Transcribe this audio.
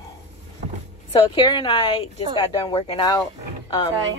So Akeira and I just got done working out.